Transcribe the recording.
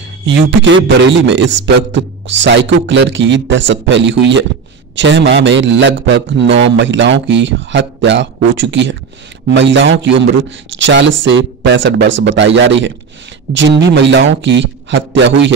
UP के बरेली में इस वक्त साइको किलर की दहशत फैली हुई है। 6 माह में लगभग 9 महिलाओं की हत्या हो चुकी है। महिलाओं की उम्र 40 से 65 वर्ष बताई जा रही है। जिन भी महिलाओं की हत्या हुई है।